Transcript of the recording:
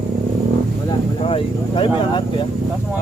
Wala, wala. Kaya mo yung angat kuya? Taas mo.